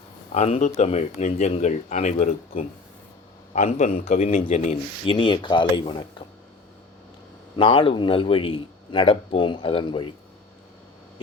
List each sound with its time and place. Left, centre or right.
0.3 s a man's voice: left
7.5 s a man's voice: left